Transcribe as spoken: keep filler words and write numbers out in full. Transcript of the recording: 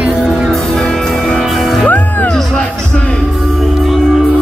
We just like to sing.